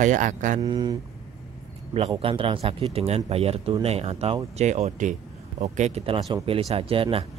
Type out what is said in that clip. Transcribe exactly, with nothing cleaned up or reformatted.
Saya akan melakukan transaksi dengan bayar tunai atau C O D. Oke, kita langsung pilih saja. Nah,